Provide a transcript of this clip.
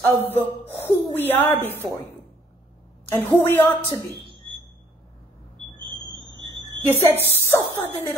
Of who we are before you and who we ought to be. You said, suffer the little